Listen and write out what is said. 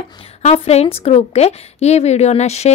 ಆ ಫ್ರೆಂಡ್ಸ್ ಗ್ರೂಪ್ಗೆ ಈ ವಿಡಿಯೋನ ಶೇರ್.